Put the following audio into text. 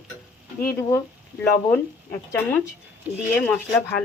দিয়ে দেবো লবণ 1 চামচ। দিয়ে মশলা ভালো।